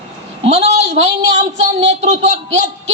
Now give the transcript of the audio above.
मनोज भाईंनी आमचं नेतृत्व.